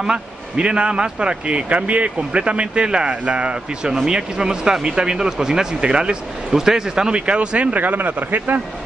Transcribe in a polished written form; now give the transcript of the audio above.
Miren nada más para que cambie completamente la fisonomía. Aquí vemos esta damita viendo las cocinas integrales. Ustedes están ubicados en, regálame la tarjeta.